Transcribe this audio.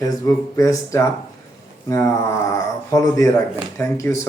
Facebook পেজটা follow দিয়ে রাখবেন। Thank you.